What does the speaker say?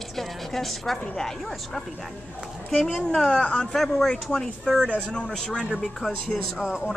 He's got a scruffy guy. You're a scruffy guy. Came in on February 23rd as an owner surrender because his owner